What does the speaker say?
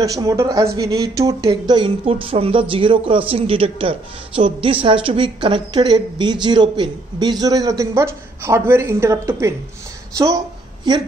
Induction motor, as we need to take the input from the zero crossing detector. So this has to be connected at B0 pin. B0 is nothing but hardware interrupt pin. So here